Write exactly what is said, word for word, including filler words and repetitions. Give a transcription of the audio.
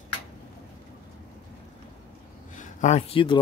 Aqui do